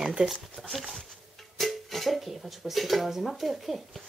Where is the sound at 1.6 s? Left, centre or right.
Centre.